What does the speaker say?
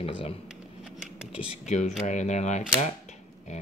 It just goes right in there like that.